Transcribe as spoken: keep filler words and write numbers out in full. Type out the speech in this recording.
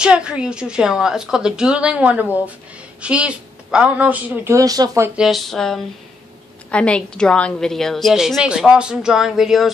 Check her YouTube channel out. It's called The Doodling Wonderwolf. She's, I don't know if she's gonna be doing stuff like this. Um, I make drawing videos, basically. Yeah, She makes awesome drawing videos.